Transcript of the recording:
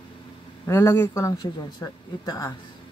Nilalagay ko lang siya dyan sa itaas.